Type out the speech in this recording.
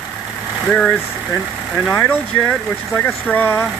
There is an idle jet, which is like a straw.